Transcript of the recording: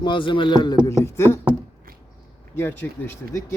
Malzemelerle birlikte gerçekleştirdik.